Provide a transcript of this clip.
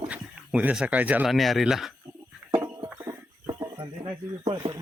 उद्या सकाळच्याला न्यारीला. संध्याकाळची बी पळतात.